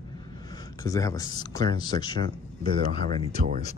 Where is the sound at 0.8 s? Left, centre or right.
Centre.